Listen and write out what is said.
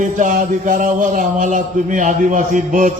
अधिकारावर आम्हाला तुम्ही आदिवासी ब.